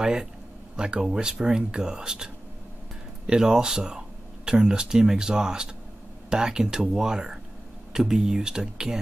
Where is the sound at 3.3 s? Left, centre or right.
Centre.